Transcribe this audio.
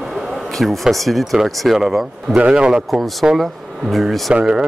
qui vous facilite l'accès à l'avant. Derrière la console du 800 RS,